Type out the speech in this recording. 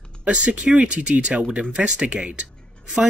A security detail would investigate, find